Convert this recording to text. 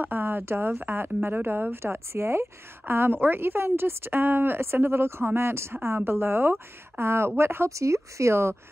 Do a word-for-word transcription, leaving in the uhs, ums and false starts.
uh, dove at meadow dove dot c a, um, or even just um, send a little comment uh, below uh, what helps you feel